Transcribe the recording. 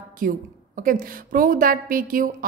Q. Okay, prove that PQ,